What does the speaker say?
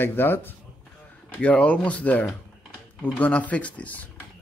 Like that. You are almost there. We're gonna fix this.